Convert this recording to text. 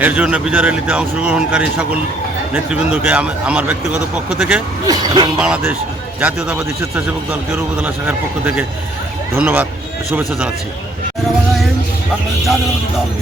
এর জন্য বিজয় র্যালিতে অংশগ্রহণকারী সকল নেতৃবৃন্দকে আমার ব্যক্তিগত পক্ষ থেকে এবং বাংলাদেশ জাতীয়তাবাদী স্বেচ্ছাসেবক দল গেরুয়া উপজেলা শাখার পক্ষ থেকে ধন্যবাদ, শুভেচ্ছা জানাচ্ছি। বাংলাদেশ জাতীয়তাবাদী দল।